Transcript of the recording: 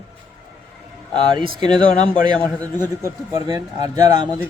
আর স্ক্রিনে দেওয়া নাম্বারে আমার সাথে যোগাযোগ করতে পারবেন। আর যারা আমাদের